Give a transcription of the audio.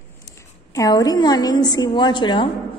Every morning she watched.